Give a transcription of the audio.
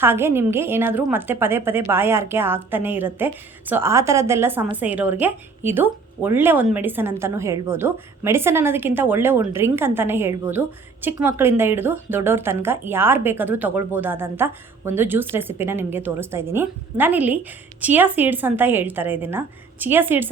ಹಾಗೆ ನಿಮಗೆ ಏನಾದರೂ ಮತ್ತೆ ಪದೇ ಪದೇ ಬಾಯಾರಿಕೆ ಆಗ್ತಾನೇ ಇರುತ್ತೆ. ಸೊ ಆ ಥರದ್ದೆಲ್ಲ ಸಮಸ್ಯೆ ಇರೋರಿಗೆ ಇದು ಒಳ್ಳೆ ಒಂದು ಮೆಡಿಸನ್ ಅಂತಲೂ ಹೇಳ್ಬೋದು. ಮೆಡಿಸನ್ ಅನ್ನೋದಕ್ಕಿಂತ ಒಳ್ಳೆ ಒಂದು ಡ್ರಿಂಕ್ ಅಂತಲೇ ಹೇಳ್ಬೋದು. ಚಿಕ್ಕ ಮಕ್ಕಳಿಂದ ಹಿಡಿದು ದೊಡ್ಡವ್ರ ತನಕ ಯಾರು ಬೇಕಾದರೂ ತೊಗೊಳ್ಬೋದಾದಂಥ ಒಂದು ಜ್ಯೂಸ್ ರೆಸಿಪಿನ ನಿಮಗೆ ತೋರಿಸ್ತಾ ಇದ್ದೀನಿ. ನಾನಿಲ್ಲಿ ಚಿಯಾ ಸೀಡ್ಸ್ ಅಂತ ಹೇಳ್ತಾರೆ ಇದನ್ನು. Chia seeds.